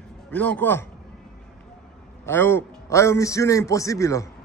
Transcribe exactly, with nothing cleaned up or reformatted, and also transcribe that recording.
Vino încoa. Ai o, ai o misiune imposibilă.